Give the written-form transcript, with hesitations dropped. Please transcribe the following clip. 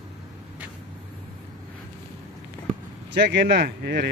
Check in na, here.